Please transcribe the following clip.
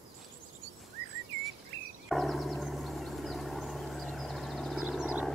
(no speech)